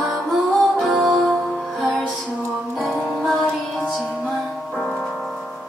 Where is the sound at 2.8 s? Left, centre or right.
Centre.